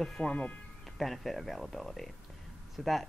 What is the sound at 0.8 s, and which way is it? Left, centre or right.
A woman's voice, centre.